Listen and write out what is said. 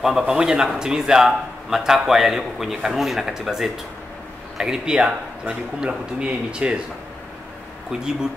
Kwamba pamoja na kutimiza matakwa yaliyoko kwenye kanuni na katiba zetu, lakini pia tuna jukumu la kutumia hii michezo kujibu.